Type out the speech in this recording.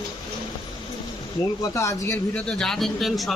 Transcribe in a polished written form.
মূল কথা, আজকের ভিডিওতে যা দেখবেন সব।